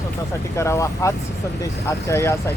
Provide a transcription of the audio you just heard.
स्वतःसाठी करावा, हाच संदेश आजच्या या.